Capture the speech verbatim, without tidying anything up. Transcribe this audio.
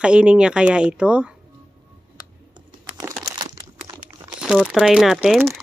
Kainin niya kaya ito? So, try natin.